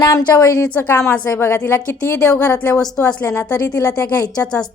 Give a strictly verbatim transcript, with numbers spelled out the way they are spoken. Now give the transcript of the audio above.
आमच्या वहिनीचं काम असं आहे बघा, तिला कितीही देवघरातल्या वस्तू असल्या ना तरी तिला त्या घ्यायच्याच असतात.